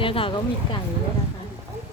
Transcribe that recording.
เนี่ยค่ะก็มีไก่ด้วยนะคะ